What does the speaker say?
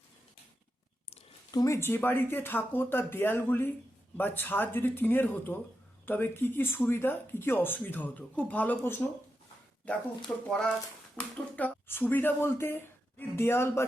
তুমি যে বাড়িতে থাকো তার দেয়ালগুলি বা ছাদ যদি টিনের হতো তবে কি কি সুবিধা, কি কি অসুবিধা হতো? খুব ভালো প্রশ্ন। দেখো উত্তরটা, সুবিধা বলতে দেয়াল বা